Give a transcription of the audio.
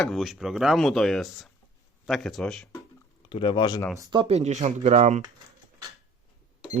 Gwóźdź programu to jest takie coś, które waży nam 150 gram. I